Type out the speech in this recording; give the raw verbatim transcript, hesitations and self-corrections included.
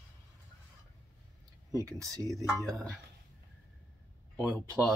You can see the uh, oil plug.